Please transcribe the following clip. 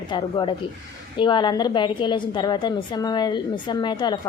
పెడతారు గోడకి. ఇక వాళ్ళందరూ బయటకు వెళ్ళేసిన తర్వాత మిస్సమ్మ అయితే వాళ్ళ.